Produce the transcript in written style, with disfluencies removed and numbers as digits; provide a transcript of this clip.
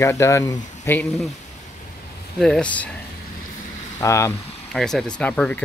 Got done painting this. Like I said, it's not perfect.